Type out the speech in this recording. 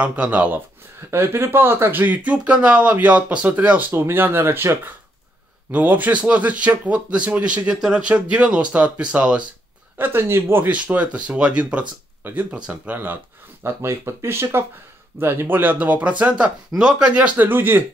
Телеграм-каналов. Перепало также YouTube каналам. Я вот посмотрел, что у меня, наверное, человек, ну, в общей сложности человек вот на сегодняшний день, наверное, человек 90 отписалось. Это не бог весть что, это всего 1%, 1%, правильно, от моих подписчиков. Да, не более 1%. Но, конечно, люди